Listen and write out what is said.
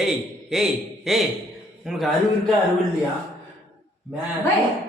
ஏய் ஏய் ஏய், உனக்கு அறிவு இருக்கா அறிவு இல்லையா?